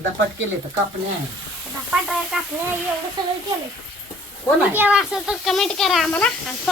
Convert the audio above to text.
धपाट केले तर कापणे आहे. धपाट आहे, कापणे आहे, एवढं सगळं केलंय. कोण आहे? केलं असेल तर कमेंट करा आम्हाला. आणि.